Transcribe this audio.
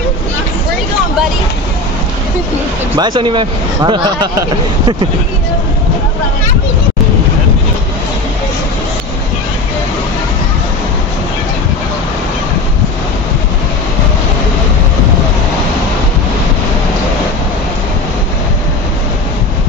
Where are you going, buddy? Bye Sunny ma'am. Bye.